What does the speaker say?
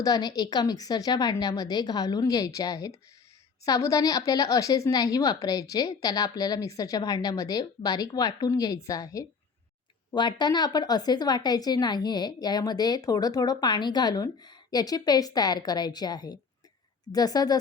साबुदाणे एका मिक्सरच्या भांड्यामध्ये घालून घ्यायचे आहेत. साबुदाणे आपल्याला असेच नाही वापरायचे, त्याला आपल्याला मिक्सरच्या भांड्यामध्ये बारीक वाटून घ्यायचं आहे. वाटताना आपण असेच वाटायचे नाही आहे, यामध्ये थोडं थोडं पाणी घालून याची पेस्ट तयार करायची आहे. जसं जसं.